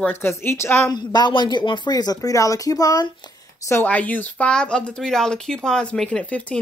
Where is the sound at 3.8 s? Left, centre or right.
Left.